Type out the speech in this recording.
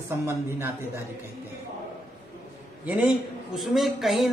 संबंधी नातेदारी कहते हैं। यानी उसमें कहीं।